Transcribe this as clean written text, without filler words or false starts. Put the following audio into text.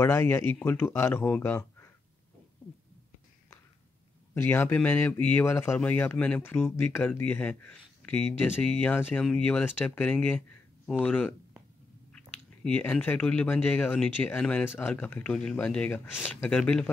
बड़ा या equal to are होगा। और यहाँ पे मैंने ये वाला फार्मूला यहाँ पे मैंने प्रूव भी कर दिया है कि जैसे यहाँ से हम ये वाला स्टेप करेंगे और ये n factorial बन जाएगा और नीचे n minus are का फैक्टोरियल बन जाएगा। अगर बिल।